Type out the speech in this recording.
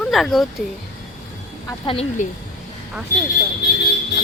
जागा होती? आता निघली. असं आहे का?